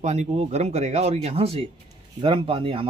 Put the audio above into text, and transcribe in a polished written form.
पानी को वो गर्म करेगा और यहाँ से गर्म पानी हमारा।